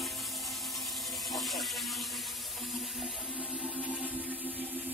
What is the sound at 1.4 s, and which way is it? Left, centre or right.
Water, centre.